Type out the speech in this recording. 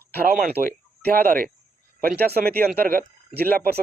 ठराव मांडतोय. त्या आधारे पंचायत समिती अंतर्गत जिल्हा परिषद.